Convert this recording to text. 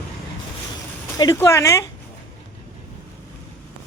എടുക്കുവാണേ.